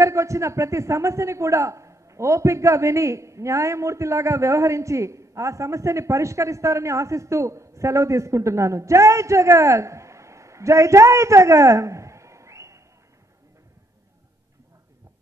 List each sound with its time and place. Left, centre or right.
0.0 s a man's voice: right